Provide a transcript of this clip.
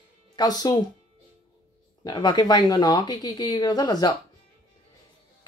Cao su. Và cái vành của nó cái rất là rộng.